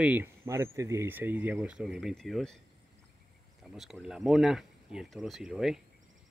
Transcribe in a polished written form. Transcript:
Hoy, martes 16 de agosto de 2022, estamos con la Mona y el toro Siloé.